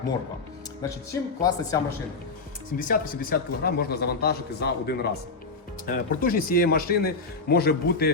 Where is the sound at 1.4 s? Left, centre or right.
Centre.